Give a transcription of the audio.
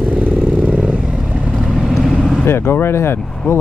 Yeah, go right ahead. We'll